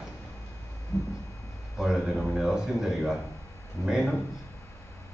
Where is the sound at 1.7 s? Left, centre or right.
Centre.